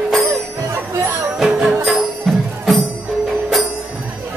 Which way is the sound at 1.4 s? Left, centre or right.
Centre.